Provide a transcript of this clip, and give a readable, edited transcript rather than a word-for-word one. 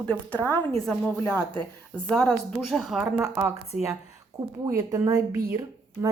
Буде в травні замовляти. Зараз дуже гарна акція. Купуєте набір.